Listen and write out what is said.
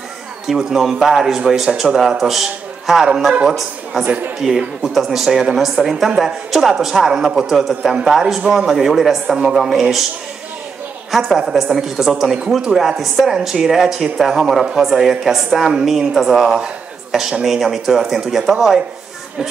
Kijutnom Párizsba is egy csodálatos 3 napot, azért kiutazni se érdemes szerintem, de csodálatos 3 napot töltöttem Párizsban, nagyon jól éreztem magam, és hát felfedeztem egy kicsit az ottani kultúrát, és szerencsére egy héttel hamarabb hazaérkeztem, mint az az esemény, ami történt ugye tavaly.